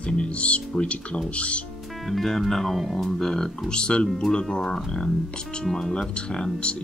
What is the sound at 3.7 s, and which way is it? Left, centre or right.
Speech, left.